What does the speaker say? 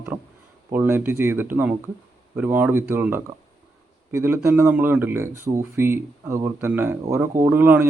Pollinate ചെയ്തിട്ട് നമുക്ക് ഒരുപാട് വിത്തുകൾ ഉണ്ടാക്കാം. അപ്പോൾ ഇതിൽ തന്നെ നമ്മൾ കണ്ടില്ലേ സൂഫി, അതുപോലെ തന്നെ ഓരോ കോഡുകളാണ്.